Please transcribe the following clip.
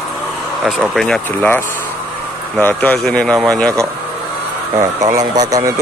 SOP-nya jelas. Nggak ada sini namanya kok. Nah, talang pakan itu.